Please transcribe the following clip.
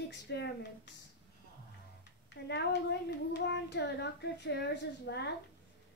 Experiments. And now we're going to move on to Dr. Trayaurus' lab.